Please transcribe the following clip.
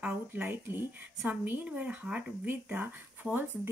Out lightly. Some men were hurt with the falls.